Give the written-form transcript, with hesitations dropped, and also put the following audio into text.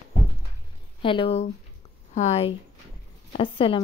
Hello, हाय, अस्सलाम।